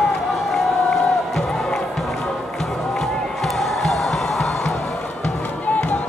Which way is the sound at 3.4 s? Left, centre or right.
Centre.